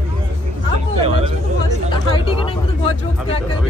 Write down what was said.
आप लंच में तो बहुत हाई टी के टाइम पे तो बहुत जोक्स क्रैक करते।